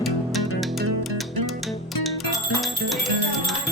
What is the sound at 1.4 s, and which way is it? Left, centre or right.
Music, right.